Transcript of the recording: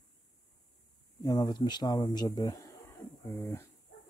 Ja nawet myślałem, żeby